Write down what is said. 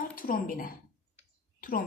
Trombine.